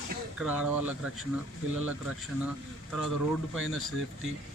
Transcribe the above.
ఇక్కడ ఆడవాళ్ళకు రక్షణ, పిల్లలకు రక్షణ, తర్వాత రోడ్డు పైన సేఫ్టీ.